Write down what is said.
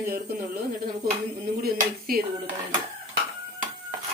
ചേർക്കുന്നുള്ളൂ. എന്നിട്ട് നമുക്ക് ഒന്നും കൂടി ഒന്ന് മിക്സ് ചെയ്ത് കൊടുക്കണം. ഇത്.